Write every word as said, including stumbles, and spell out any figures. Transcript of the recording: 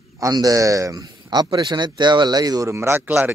அந்த ஆப்ரேஷனே தேவையில்லை, இது ஒரு மிராக்கலாக இருக்குது.